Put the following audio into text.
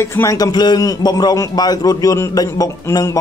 ខ្មាំងកំភ្លើងបំរុងបើករថយន្តដេញបុកនិង។